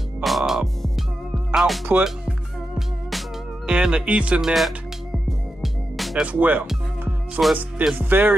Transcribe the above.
output and the Ethernet as well. So it's very